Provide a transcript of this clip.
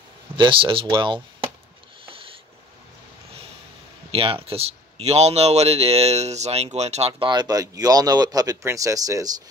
This as well. Yeah, because you all know what it is. I ain't going to talk about it, but you all know what Puppet Princess is.